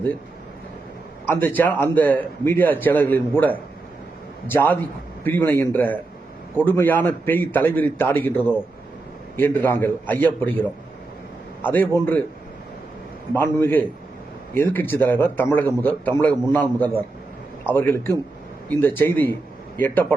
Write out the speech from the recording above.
அந்த மீடியா சேனல்களிலும் கூட ஜாதி பிரிவினை என்ற கொடுமையான பேய் தலைவிரித்து ஆடுகின்றதோ என்று நாங்கள் ஐயப்படுகிறோம். அதே போன்று மாண்புமிகு எதிர்க்கட்சி தலைவர், தமிழக முன்னாள் முதல்வர் அவர்களுக்கும் இந்த செய்தி எட்டப்பட.